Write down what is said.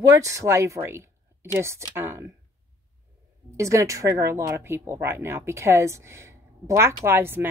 Word slavery just is going to trigger a lot of people right now because Black Lives